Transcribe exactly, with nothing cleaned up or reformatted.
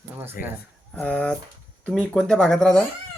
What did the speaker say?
नमस्कार. अ, तुम्ही कोणत्या भागात राहता?